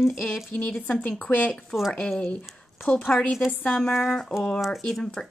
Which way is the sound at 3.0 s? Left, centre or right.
Centre.